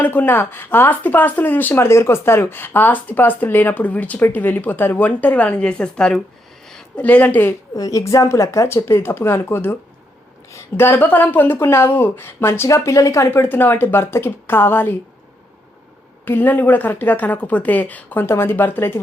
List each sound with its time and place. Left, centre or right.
0.0 s speech: left
6.7 s a sound: centre
7.0 s speech: centre
7.7 s speech: left
16.2 s speech: left